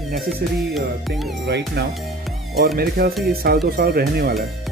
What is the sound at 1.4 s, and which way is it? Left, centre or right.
Speech, right.